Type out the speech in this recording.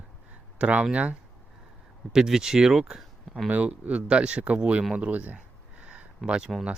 Травня, підвечірок, а ми далі кавуємо, друзі. Бачимо, у нас.